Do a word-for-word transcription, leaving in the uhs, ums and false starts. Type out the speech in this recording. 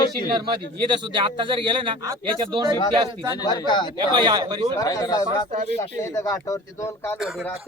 सिन्नर मध्ये इथं सुद्धा आता जर गेलं ना, याच्यात दोन बिबटे असतील. बरं का? या बाई, या परिसरात. बरं का साहेब, रात्रीची घटना इथं घाटावरती दोन कालवडी रात्री.